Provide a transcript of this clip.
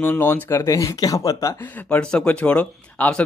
Launch कर दें क्या पता, पर सबको छोड़ो। आप सब।